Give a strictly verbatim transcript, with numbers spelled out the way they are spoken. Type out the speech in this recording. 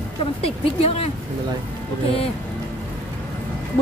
แต่มันติดพริกเยอะไง ไม่เป็นไร โอเค